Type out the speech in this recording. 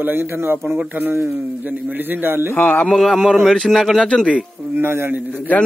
ବଲାଙ୍ଗୀର ଠାନୁ ଆପଣଙ୍କର ଠାନୁ ଯେନ୍ ମେଡିସିନଟା ଆଣିଲି। ହଁ, ଆମର ମେଡିସିନ ନା କଣ ଜାଣିଛନ୍ତି? ନା, ଜାଣିନି।